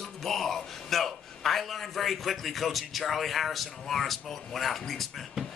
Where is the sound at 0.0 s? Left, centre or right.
Centre.